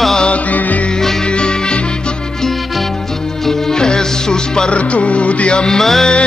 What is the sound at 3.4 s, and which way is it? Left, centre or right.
Music, centre.